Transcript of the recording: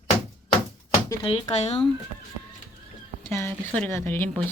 들릴까요? 자, 여기 소리가 들림 보이죠?